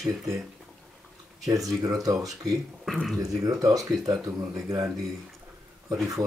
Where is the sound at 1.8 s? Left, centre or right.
Right.